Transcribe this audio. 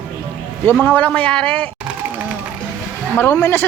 Yung mga walang may-ari. Marumi na sa